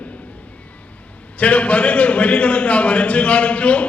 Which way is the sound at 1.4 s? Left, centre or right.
Left.